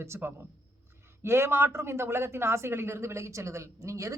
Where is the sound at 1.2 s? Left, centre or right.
Right.